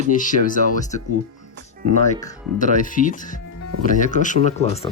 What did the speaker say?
Ще взяв ось таку Nike Dri-FIT. Блін, яка ж вона класна.